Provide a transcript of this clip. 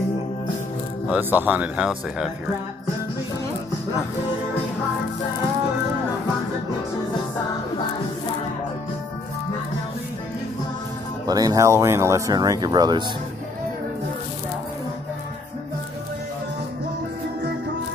Oh, that's the haunted house they have here. But ain't Halloween unless you're in Reinke Brothers.